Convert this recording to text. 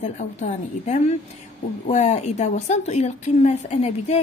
الأوطان. وإذا وصلت إلى القمة فأنا.